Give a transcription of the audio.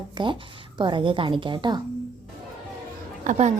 ഒക്കെ പുറകെ കാണിക്കാം കേട്ടോ. അപ്പോൾ.